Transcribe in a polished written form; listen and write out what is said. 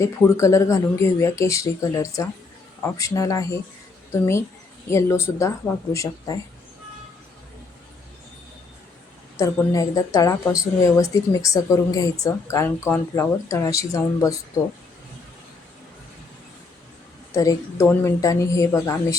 Food colour घालून घेऊया केशरी कलरचा. ऑप्शनल आहे, तुम्ही येल्लोसुद्धा वापरू शकताय. तर पुन्हा एकदा तळापासून व्यवस्थित मिक्स करून घ्यायचं, कारण कॉर्नफ्लॉवर तळाशी जाऊन बसतो. तर एक 2 मिनिटांनी हे बघा.